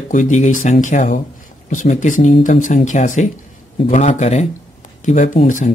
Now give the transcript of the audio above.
कोई दी गई संख्या हो उसमें किस न्यूनतम संख्या से गुणा करें कि वह पूर्ण संख्या।